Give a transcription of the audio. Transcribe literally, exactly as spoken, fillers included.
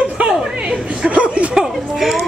Sorry.